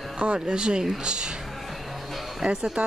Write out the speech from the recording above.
Olha, gente. Essa tá